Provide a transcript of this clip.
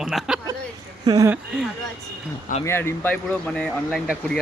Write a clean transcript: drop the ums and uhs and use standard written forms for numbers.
না। আমি আর রিম্পাই পুরো মানে অনলাইনটা করি।